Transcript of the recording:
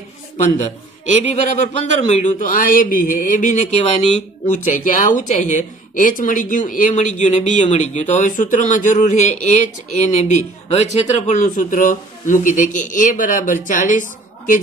15. એ બી બરાબર 15 મળ્યું, તો આ એ બી છે, એ બી ને કહેવાની ઊંચાઈ, કે આ ઊંચાઈ છે. એચ મળી ગયું, એ મળી ગયું ને બી એ મળી ગયું. તો હવે સૂત્રમાં જરૂર છે એચ, એ ને બી. હવે ક્ષેત્રફળનું સૂત્ર મૂકી દે કે એ બરાબર 40 કે.